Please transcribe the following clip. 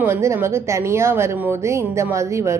வந்து நமக்கு தனியாக வரும்போது இந்த மாதிரி வரும்.